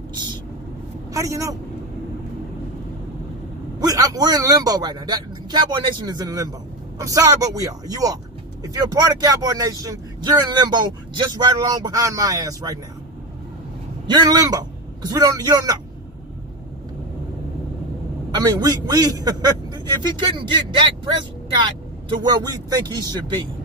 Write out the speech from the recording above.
How do you know? We're in limbo right now. Cowboy Nation is in limbo. I'm sorry, but we are. You are. If you're a part of Cowboy Nation, you're in limbo just right along behind my ass right now. You're in limbo because you don't know. I mean, we if he couldn't get Dak Prescott to where we think he should be.